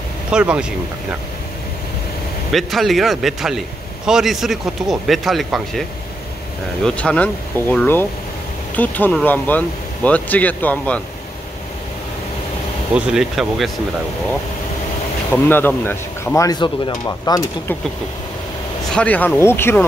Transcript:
펄 방식입니다. 그냥 메탈릭이라 메탈릭. 펄이 3코트고 메탈릭 방식. 예, 요 차는 그걸로 투톤으로 한번 멋지게 또 한번 옷을 입혀 보겠습니다. 요거 겁나 덥네. 가만히 있어도 그냥 막 땀이 뚝뚝뚝뚝. 살이 한 5kg.